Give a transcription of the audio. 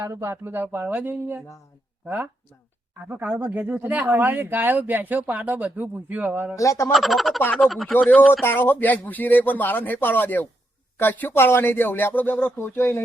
તારું આટલું તારું પાડવા જોઈએ યાર. હા. આપણે કાળુબા ઘેર જવું. એટલે હવારે ગાયો, ભેંસો, પાડો બધું પૂછ્યું હવારે. એટલે તમારો ફોકો પાડો પૂછ્યો રહ્યો, તારો હો ભેંસ ભૂસી રહી, પણ મારે નહીં પાડવા દેવું, કશું પાડવા નહીં દેવું. લે, આપણો બેબરો ટોચો નહીં.